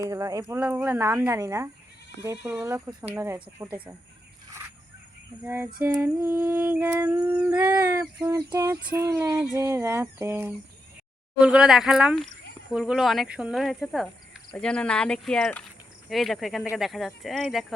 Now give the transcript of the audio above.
এগুলো, এই ফুলগুলোর নাম জানি না, যে ফুলগুলো খুব সুন্দর হয়েছে, ফুটেছে। রজনীগন্ধা ফুটেছিল যে রাতে। ফুলগুলো দেখালাম, ফুলগুলো অনেক সুন্দর হয়েছে তো ওই জন্য না দেখি আর। এই দেখো এখান থেকে দেখা যাচ্ছে, এই দেখো।